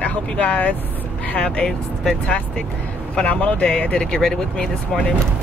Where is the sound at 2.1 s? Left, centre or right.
Left.